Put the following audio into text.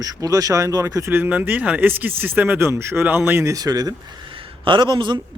Burada Şahin Doğan'ı kötülediğimden değil, hani eski sisteme dönmüş. Öyle anlayın diye söyledim. Arabamızın